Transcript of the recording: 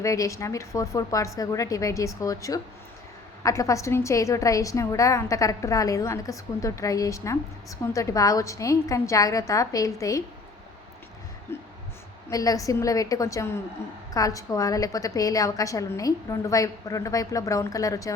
Divide చేసిన. మీరు 4 4 పార్ట్స్గా కూడా డివైడ్ చేసుకోవచ్చు. అట్లా ఫస్ట్ నుంచి చేతితో ట్రై చేసినా కూడా అంత కరెక్ట్ రాలేదు, అందుకే స్పూన్తో ట్రై చేసిన. స్పూన్ తోటి బాగా వచ్చినాయి, కానీ జాగ్రత్త పేలుతాయి. మెల్లగా సిమ్లో పెట్టి కొంచెం కాల్చుకోవాలి, లేకపోతే పేలే అవకాశాలు ఉన్నాయి. రెండు వైపులా బ్రౌన్ కలర్ వచ్చే.